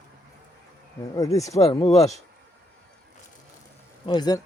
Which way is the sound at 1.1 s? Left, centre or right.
Centre.